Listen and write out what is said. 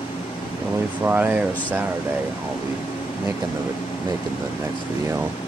Probably Friday or Saturday I'll be making the next video.